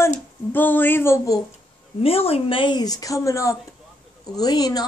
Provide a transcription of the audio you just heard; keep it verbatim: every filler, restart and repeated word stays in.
Unbelievable. Millie Mays coming up, leading.